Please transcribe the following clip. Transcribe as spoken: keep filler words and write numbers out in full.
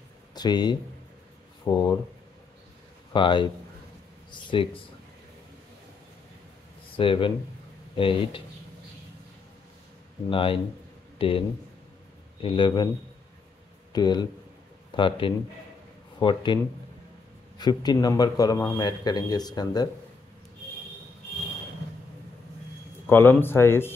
Three four five six seven eight nine ten eleven twelve thirteen fourteen fifteen number column हम add करेंगे इसके अंदर। Column size.